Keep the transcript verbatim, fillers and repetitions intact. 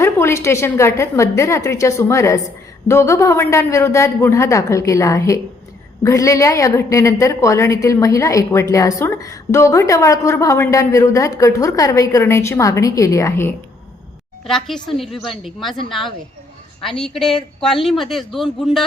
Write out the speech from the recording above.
Police station गाठत मध्यरात्रीच्या सुमारास दोघं भावंडांविरोधात गुन्हा दाखल केला आहे. घडलेल्या या घटनेनंतर कॉलनीतील महिला एकवटल्या असून दोघं टवाळखोर भावंडांविरोधात कठोर कारवाई करण्याची मागणी केली आहे. राकेश सुनील विभांडिक माझं नाव आहे आणि इकडे कॉलनीमध्ये दोन गुंड.